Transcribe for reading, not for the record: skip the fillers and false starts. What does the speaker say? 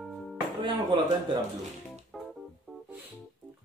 Proviamo con la tempera blu.